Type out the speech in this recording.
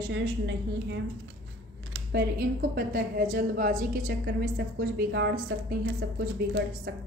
नहीं है, पर इनको पता है जल्दबाजी के चक्कर में सब कुछ बिगाड़ सकते हैं, सब कुछ बिगड़ सकता।